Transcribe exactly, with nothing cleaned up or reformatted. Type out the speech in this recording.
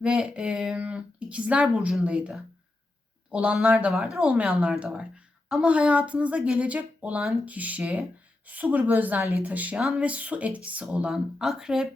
ve e, İkizler Burcu'ndaydı. Olanlar da vardır, olmayanlar da var. Ama hayatınıza gelecek olan kişi su grubu özelliği taşıyan ve su etkisi olan akrep,